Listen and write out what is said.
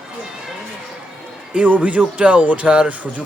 এই অভিযোগটা ওঠার সুযোগ।